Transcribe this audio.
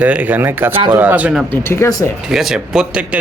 এখানে কাজ করা আছে। পাবেন আপনি, ঠিক আছে? ঠিক আছে, প্রত্যেকটা।